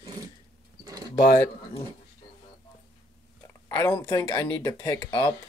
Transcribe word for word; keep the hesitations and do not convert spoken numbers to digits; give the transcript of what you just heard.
But I don't think I need to pick up.